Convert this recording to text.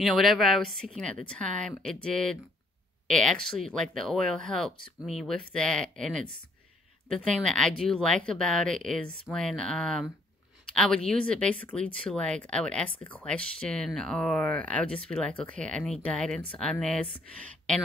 Whatever I was seeking at the time, it actually, like, the oil helped me with that. And it's the thing that I do like about it is when I would use it basically to, like, I would ask a question, or I would just be like, okay, I need guidance on this. And